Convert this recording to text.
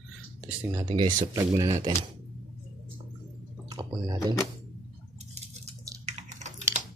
Testing natin, guys. So plug muna natin. Off muna natin.